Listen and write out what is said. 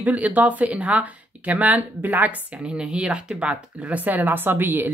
بالإضافة إنها كمان بالعكس، يعني هنا هي راح تبعت الرسائل العصبية.